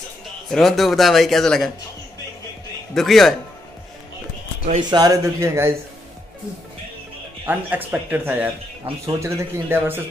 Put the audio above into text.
रोहन तू बता भाई कैसा लगा? दुखी हो भाई? सारे दुखी हैं गाइस। अनएक्सपेक्टेड था यार, हम सोच रहे थे कि इंडिया वर्सेस।